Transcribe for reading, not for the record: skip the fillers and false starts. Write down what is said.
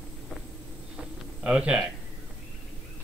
Okay.